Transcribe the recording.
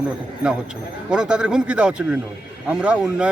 নেওয়া হচ্ছে না, বরং তাদের হুমকি দেওয়া হচ্ছে বিভিন্নভাবে। আমরা উন্নয়ন।